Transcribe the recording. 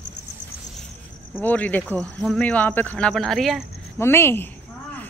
वो रही देखो मम्मी वहाँ पे खाना बना रही है। मम्मी। हाँ।